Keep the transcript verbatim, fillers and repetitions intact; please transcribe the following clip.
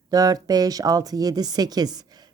dört, beş, altı, yedi, sekiz.